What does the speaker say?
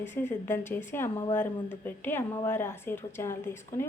సిద్ధం చేసి అమ్మవారి ముందు పెట్టి అమ్మవారి ఆశీర్వచనాలు తీసుకుని.